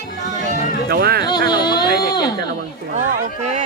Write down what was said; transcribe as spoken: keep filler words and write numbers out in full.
แต่ว่าถ้าเราเข้าไปเนี่ยแกจะระวังตัว อ๋อโอเค